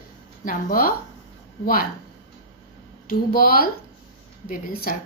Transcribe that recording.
Number 1. 2 ball, we will circle.